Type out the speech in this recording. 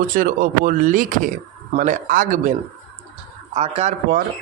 কাগজের ওপর লিখে মানে আঁকবেন। আঁকার পর।